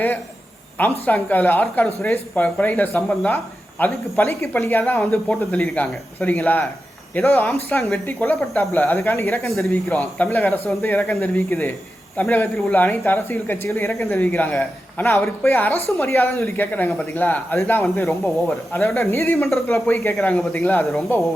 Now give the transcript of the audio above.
Armstrong அதில் ஆற்காடு சுரேஷ் கொலையில் சம்பந்தம், அதுக்கு பழிக்கு பழியாக தான் வந்து போட்டு தள்ளியிருக்காங்க. சரிங்களா? ஏதோ ஆம்ஸ்ட்ராங் வெட்டி கொல்லப்பட்டாப்புல, அதுக்கான இரக்கம் தெரிவிக்கிறோம். தமிழக அரசு வந்து இரக்கம் தெரிவிக்குது, தமிழகத்தில் உள்ள அனைத்து அரசியல் கட்சிகளும் இரக்கம் தெரிவிக்கிறாங்க. ஆனால் அவருக்கு போய் அரசு மரியாதைன்னு சொல்லி கேட்குறாங்க பார்த்தீங்களா, அதுதான் வந்து ரொம்ப ஓவர். அதை விட நீதிமன்றத்தில் போய் கேட்குறாங்க பார்த்தீங்களா, அது ரொம்ப ஓவர்.